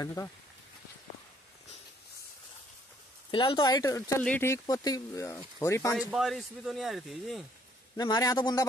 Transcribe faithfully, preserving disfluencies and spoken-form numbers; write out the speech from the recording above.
इनका। फिलहाल तो हाइट चल रही ठीक, पत्ती हो रही पाँच। बारिश भी तो नहीं आ रही थी जी। नहीं हमारे यहाँ तो बूंदा।